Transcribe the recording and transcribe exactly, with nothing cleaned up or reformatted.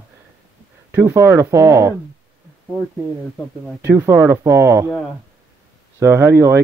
Too far to fall. fourteen or something like that. Too far to fall. Yeah. So how do you like